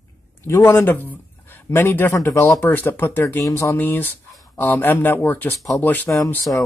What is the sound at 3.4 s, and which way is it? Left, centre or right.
Speech, left.